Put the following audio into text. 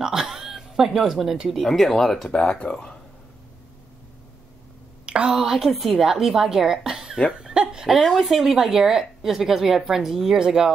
My nose went in too deep. I'm getting a lot of tobacco. Oh, I can see that. Levi Garrett. Yep. And I always say Levi Garrett just because we had friends years ago.